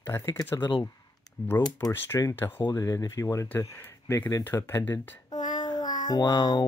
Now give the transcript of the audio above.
I think it's a little rope or string to hold it in if you wanted to make it into a pendant. Wow, wow,